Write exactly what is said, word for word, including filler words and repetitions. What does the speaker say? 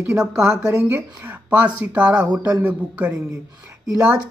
लेकिन अब कहाँ करेंगे? पाँच सितारा होटल में बुक करेंगे। इलाज।